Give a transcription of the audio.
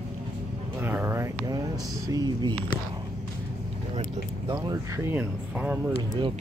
Alright guys, CV. We're at the Dollar Tree in Farmersville,